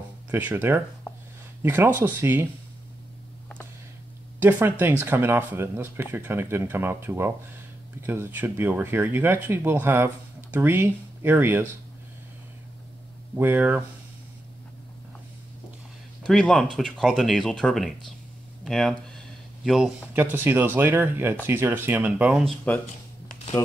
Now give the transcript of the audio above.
Fissure there. You can also see different things coming off of it. And this picture kind of didn't come out too well because it should be over here. You actually will have three areas where three lumps, which are called the nasal turbinates. And you'll get to see those later. It's easier to see them in bones, but those